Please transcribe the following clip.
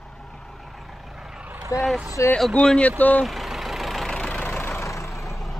Też ogólnie to.